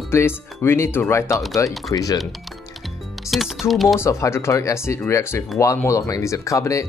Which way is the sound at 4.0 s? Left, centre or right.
Left.